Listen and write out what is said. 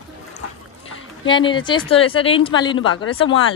यहाँनिर चाहिँ यस्तो रहेछ, रेन्टमा लिनुभएको रहेछ उहाँहरूले।